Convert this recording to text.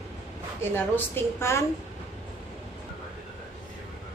In a roasting pan.